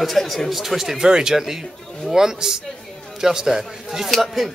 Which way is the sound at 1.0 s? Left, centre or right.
Right.